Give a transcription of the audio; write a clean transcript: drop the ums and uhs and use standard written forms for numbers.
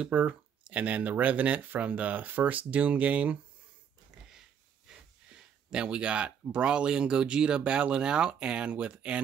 Super, and then the Revenant from the first Doom game. Then we got Broly and Gogeta battling out, and with